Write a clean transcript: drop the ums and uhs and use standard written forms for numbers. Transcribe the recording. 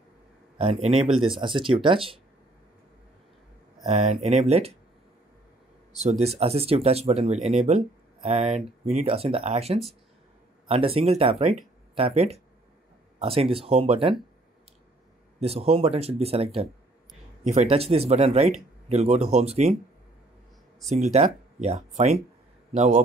and enable this AssistiveTouch and enable it. So this AssistiveTouch button will enable, and we need to assign the actions under single tap, right? Tap it, assign this home button. This home button should be selected. If I touch this button, right, it will go to home screen. Single tap, yeah, fine. Now